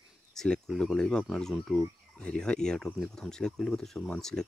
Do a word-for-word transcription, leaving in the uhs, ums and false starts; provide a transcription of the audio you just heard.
Select কৰি ল'ব লাগিব। আপোনাৰ যোনটো হেৰি হয়, ইয়াৰটো আপুনি প্ৰথম চিলেক্ট কৰি ল'ব, তাৰপিছত মান্থ চিলেক্ট।